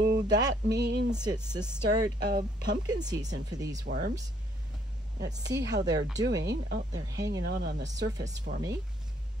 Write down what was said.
That means it's the start of pumpkin season for these worms. Let's see how they're doing. Oh, they're hanging on the surface for me.